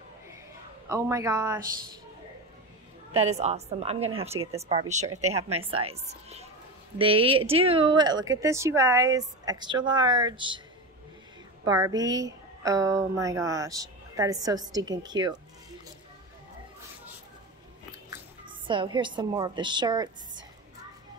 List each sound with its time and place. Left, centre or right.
0.8 s a woman's voice: centre
3.1 s a woman's voice: right
11.6 s a woman's voice: centre
18.1 s a woman's voice: centre